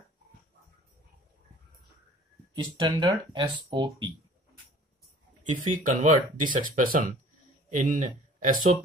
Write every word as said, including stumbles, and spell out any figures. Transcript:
Standard S O P. If we convert this expression in S O P.